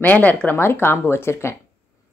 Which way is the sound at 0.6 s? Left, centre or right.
Left.